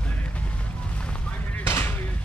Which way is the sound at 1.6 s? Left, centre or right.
Left.